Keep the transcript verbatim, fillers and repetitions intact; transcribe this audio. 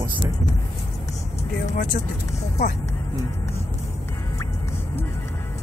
して。レアガチャってどこかい。うん。